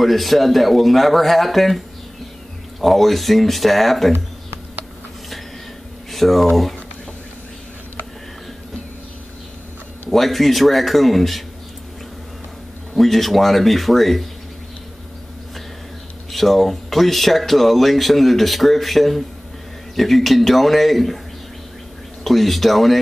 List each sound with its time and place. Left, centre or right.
0.0 s speech: centre
2.8 s speech: centre
4.1 s a sound: right
6.1 s speech: centre
10.1 s speech: centre
12.9 s speech: centre
16.3 s speech: centre
22.2 s speech: centre